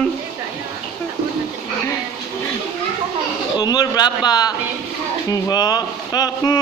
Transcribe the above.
Umur berapa?